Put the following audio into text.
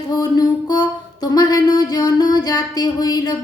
ধনুক তোমা হেন জন যাতে হইল।